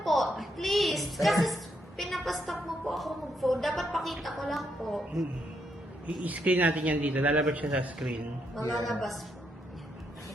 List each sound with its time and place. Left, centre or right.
0.0 s a sound: centre
6.2 s a man's voice: right
8.7 s a woman's voice: centre